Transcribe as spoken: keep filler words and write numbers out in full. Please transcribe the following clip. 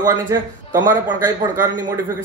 કરવાની છે. તમારે પણ કઈ પણ કારની મોડિફિકેશન.